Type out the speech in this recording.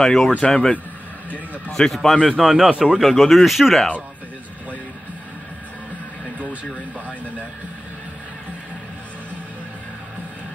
Overtime, but 65 minutes not enough, so we're going to go through a shootout. Off of his blade and goes here in behind the net.